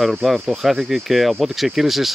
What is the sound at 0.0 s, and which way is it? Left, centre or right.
Speech, centre.